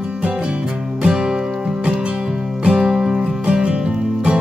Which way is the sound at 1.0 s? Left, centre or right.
Centre.